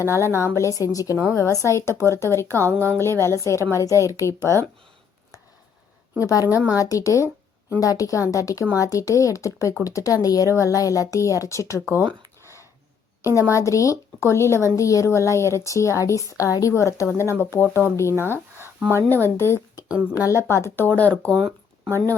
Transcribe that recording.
அதனால் நாம்பளே செஞ்சுக்கணும். விவசாயத்தை பொறுத்த வரைக்கும் அவங்கவுங்களே வேலை செய்கிற மாதிரி தான் இருக்குது இப்போ. இங்கே பாருங்கள், மாற்றிட்டு இந்த அட்டிக்கும் அந்த அட்டிக்கும் மாற்றிட்டு எடுத்துகிட்டு போய் கொடுத்துட்டு அந்த எருவெல்லாம் எல்லாத்தையும் இறச்சிட்ருக்கோம். இந்த மாதிரி கொல்லியில் வந்து எருவெல்லாம் இறச்சி அடி உரத்தை வந்து நம்ம போட்டோம் அப்படின்னா மண் வந்து நல்ல பதத்தோடு இருக்கும். மண்.